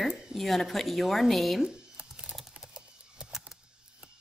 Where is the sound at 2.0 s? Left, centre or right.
Right.